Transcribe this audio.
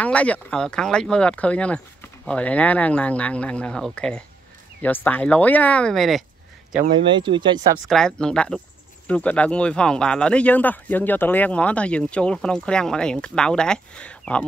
ងលិចខាងលិចមើលអត់ឃើញហ្នឹងណាអូណាណាណាណាណាណា OK យក style លយណាមេមេនេះចឹងមេមេជួយចុច Subscribe និងដាក់រូបកណ្ដឹងមួយផងបាទឥឡូវនេះយើងតោះយើងយកទៅលាងហ្មងតោះយើងចូលក្នុងឃ្លាំងមករៀងក្តៅដែរបាទ។